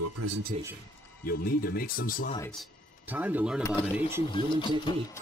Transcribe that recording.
A presentation. You'll need to make some slides. Time to learn about an ancient human technique.